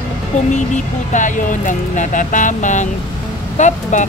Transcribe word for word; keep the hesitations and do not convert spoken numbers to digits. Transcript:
Pumili po tayo ng natatamang top box.